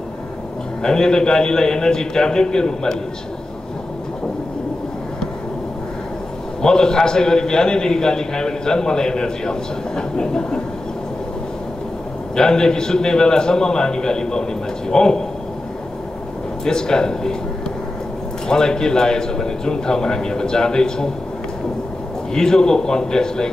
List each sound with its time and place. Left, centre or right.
0.8 s a man's voice: centre
6.6 s a man's voice: centre
12.4 s a man's voice: centre
16.6 s a man's voice: centre
18.5 s a man's voice: centre
22.3 s a man's voice: centre